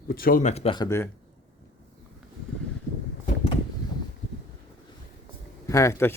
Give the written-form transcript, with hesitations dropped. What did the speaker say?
Bu çöl mətbəxidir. Həyətdəki.